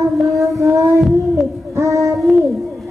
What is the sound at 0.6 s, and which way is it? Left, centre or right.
Child singing, right.